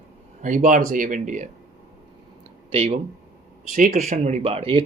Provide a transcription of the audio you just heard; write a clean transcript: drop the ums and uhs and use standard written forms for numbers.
வழிபாடு செய்ய வேண்டிய தெய்வம் ஸ்ரீகிருஷ்ணன் வழிபாடு.